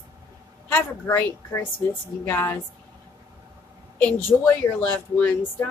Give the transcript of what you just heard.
Have a great Christmas, you guys. Enjoy your loved ones.